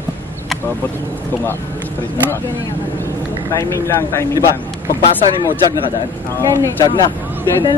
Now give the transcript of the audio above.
Pabot tunga straight na. Timing lang, timing Diba? lang. Pagpasa nimo, jog na kadaan. Gani. Jog na. Then